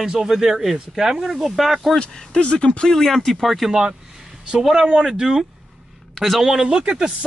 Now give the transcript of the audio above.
Over there is. Okay, I'm going to go backwards. This is a completely empty parking lot. So what I want to do is I want to look at the